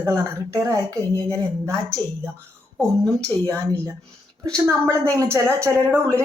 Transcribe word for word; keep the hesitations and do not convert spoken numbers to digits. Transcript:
Retire ആയി കഴിഞ്ഞ് കഴിഞ്ഞാൽ എന്താ ചെയ്യുക? ഒന്നും ചെയ്യാനില്ല. പക്ഷെ നമ്മളെന്തെങ്കിലും ചില ചിലരുടെ ഉള്ളിൽ.